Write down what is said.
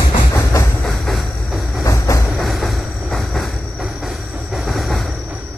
(no speech)